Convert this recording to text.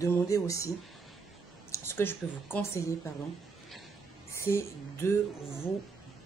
Demander aussi, ce que je peux vous conseiller, pardon, c'est de vous